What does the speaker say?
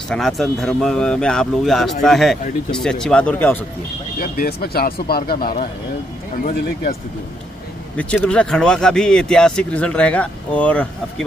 सनातन धर्म में आप लोगों की आस्था है, इससे अच्छी बात और क्या हो सकती है। यार देश में 400 पार का नारा है, खंडवा जिले की क्या स्थिति है? निश्चित रूप से खंडवा का भी ऐतिहासिक रिजल्ट रहेगा और अब की।